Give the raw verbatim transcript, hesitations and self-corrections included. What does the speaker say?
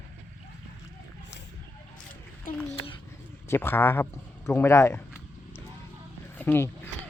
ตรงนี้ เจ็บขาครับ ลงไม่ได้ นี่